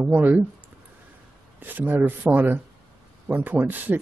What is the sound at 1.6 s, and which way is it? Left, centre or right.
Speech, right.